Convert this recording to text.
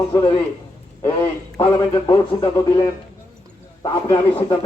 সংসদের এই পার্লামেন্টের বোর্ড সিদ্ধান্ত দিলেন, তা আপনি আমি সিদ্ধান্ত।